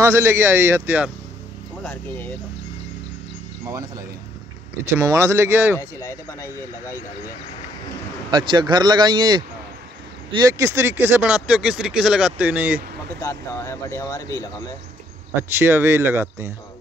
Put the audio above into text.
कहाँ से लेके आए ये हथियार? घर के ही है ये तो। मवाना से लाए हैं। अच्छा, मवाना से लेके आए हो? ऐसे लाए थे, बनाई है, लगाई घर में। अच्छा, घर लगाई है ये। हाँ। तो ये किस तरीके से बनाते हो, किस तरीके से लगाते हो इन्हें ये? वहाँ पे दादा है बड़े हमारे भी लगा मैं। अच्छा, वे लगाते हैं। हाँ।